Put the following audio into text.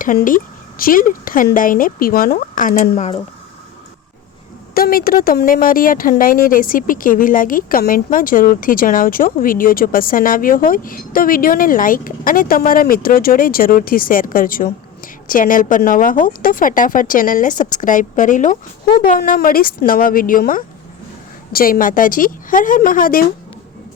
ઠંડી ચીલ્ડ ઠંડાઈને પીવાનો આનંદ માણો. તો મિત્રો, તમને મારી આ ઠંડાઈની રેસીપી કેવી લાગી કમેન્ટમાં જરૂરથી જણાવજો. વિડીયો જો પસંદ આવ્યો હોય તો વિડીયોને લાઇક અને તમારા મિત્રો જોડે જરૂરથી શેર કરજો. ચેનલ પર નવા હો તો ફટાફટ ચેનલને સબસ્ક્રાઈબ કરી લો. હું ભાવના મળીશ નવા વિડીયોમાં. જય માતાજી, હર હર મહાદેવ.